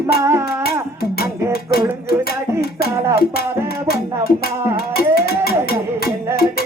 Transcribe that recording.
அங்கே கொழுங்கு நடி சாலப்பாத பொன்னம்மா. என்னடி.